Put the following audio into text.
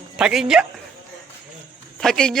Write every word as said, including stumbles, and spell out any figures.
થાકી ગયા, થાકી ગયા.